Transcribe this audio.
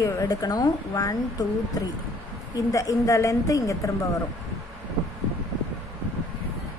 எடுக்கணும். 1 2 3. இந்த லென்த்து இங்கே திரும்ப வரும்.